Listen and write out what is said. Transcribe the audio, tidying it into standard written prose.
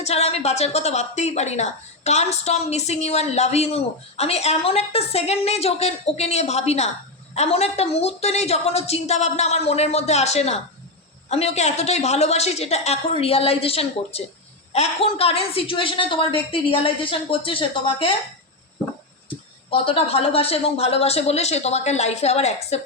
ছাড়া আমি বাঁচার কথা ভাবতেই পারি না। কান stop missing you and loving you. আমি এমন একটা সেকেন্ড নেই যে ওকে নিয়ে ভাবি না, এমন একটা মুহূর্ত নেই যখন ওর চিন্তা ভাবনা আমার মনের মধ্যে আসে না। আমি ওকে এতটাই ভালোবাসি যেটা এখন রিয়ালাইজেশন করছে। এখন কারেন্ট সিচুয়েশনে তোমার ব্যক্তি রিয়ালাইজেশন করছে সে তোমাকে কতটা ভালোবাসে এবং ভালোবাসে বলে সে তোমাকে লাইফে আবার অ্যাকসেপ্ট।